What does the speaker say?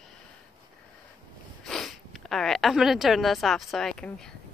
All right, I'm gonna turn this off so I can